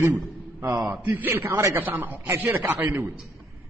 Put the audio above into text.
Wey tii ficilka amaray gasho aan xaashiyada ka akhriyna wey.